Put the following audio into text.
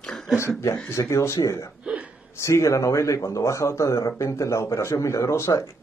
O sea, ya, y se quedó ciega. Sigue la novela y cuando baja otra, de repente la operación milagrosa.